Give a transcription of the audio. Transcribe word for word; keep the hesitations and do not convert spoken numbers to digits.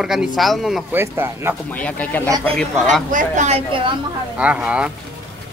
Organizado no nos cuesta. No como allá que hay que andar para arriba y para abajo. El puesto en el que vamos a ver. Ajá.